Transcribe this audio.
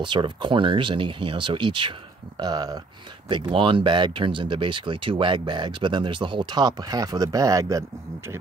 Sort of corners, and you know, so each big lawn bag turns into basically two wag bags, but then there's the whole top half of the bag that